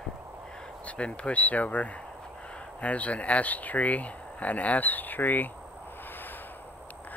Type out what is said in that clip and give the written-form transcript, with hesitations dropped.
It's been pushed over. There's an S tree, an S tree.